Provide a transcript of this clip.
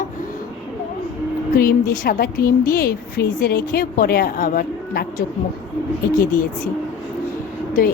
Cream দিয়ে, সাদা cream দিয়ে ফ্রিজে রেখে পরে আবার নাক চোখ মুখ এঁকে দিয়েছি। তো।